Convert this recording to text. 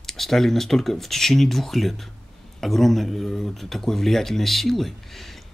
Стали настолько в течение 2 лет огромной такой влиятельной силой.